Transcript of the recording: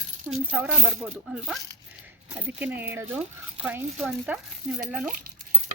1,000 ಬರ್ಬೋದು ಅಲ್ವಾ? ಅದಕ್ಕೇ ಹೇಳೋದು, ಕಾಯಿನ್ಸು ಅಂತ ನೀವೆಲ್ಲನೂ.